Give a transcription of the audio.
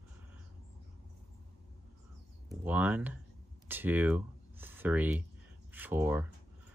1, 2, 3, 4,